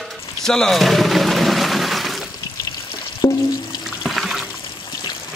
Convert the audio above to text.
चलो।